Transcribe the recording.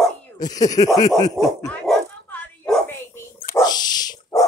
To you. I'm not gonna bother your baby. Shh.